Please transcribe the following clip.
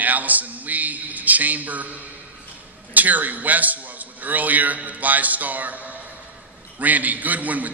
Allison Lee with the Chamber, Terry West, who I was with earlier with VyStar, Randy Goodwin with